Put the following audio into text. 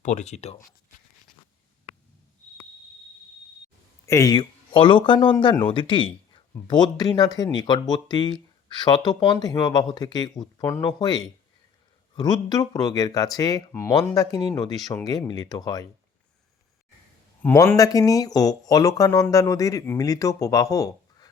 পরিচিত। এই অলকানন্দা নদীটি বদ্রীনাথের নিকটবর্তী সতোপন্থ হিমবাহ থেকে উৎপন্ন হয়ে রুদ্রপ্রয়াগের কাছে মন্দাকিনী নদীর সঙ্গে মিলিত হয়। মন্দাকিনী ও অলকানন্দা নদীর মিলিত প্রবাহ।